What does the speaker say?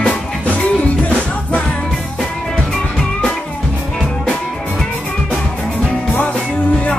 She is so fine.